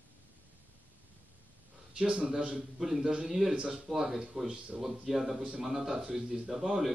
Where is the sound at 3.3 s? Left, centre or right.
Centre.